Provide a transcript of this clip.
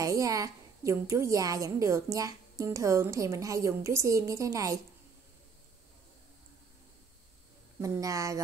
Để dùng chuối già vẫn được nha, nhưng thường thì mình hay dùng chuối xiêm như thế này. Mình.